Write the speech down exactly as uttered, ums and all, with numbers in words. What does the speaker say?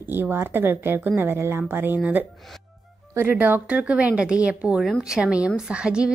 ഈ വാർത്തകൾ കേൾക്കുന്നവരെല്ലാം പറയുന്നത്. ഒരു ഡോക്ടർക്ക് വേണ്ടത് എപ്പോഴും ക്ഷമയും സഹജീവി.